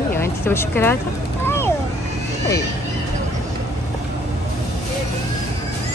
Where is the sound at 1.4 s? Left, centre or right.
Centre.